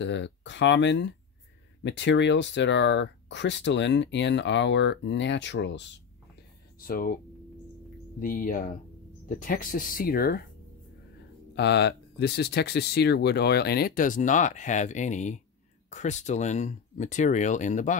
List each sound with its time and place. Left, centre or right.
0.0 s speech: left
6.8 s speech: left
8.2 s speech: left
11.5 s speech: left